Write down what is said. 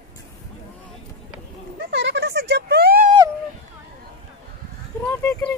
Para ko na sa Japan! Grabe, grabe.